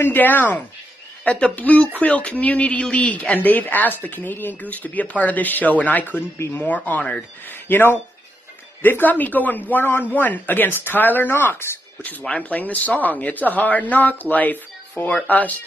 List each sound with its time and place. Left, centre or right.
0.0 s speech: left
7.4 s speech: left
12.0 s speech: left